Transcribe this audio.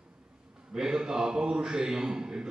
வேதத்தை அபௌருஷேயம் என்று